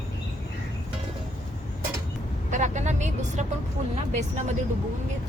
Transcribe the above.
तर आता ना मी दुसरं पण फुल ना बेसनामध्ये डुबवून घेते.